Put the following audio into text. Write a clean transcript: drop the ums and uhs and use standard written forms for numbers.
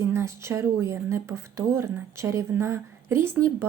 Нас чарує неповторна, чарівна, різні.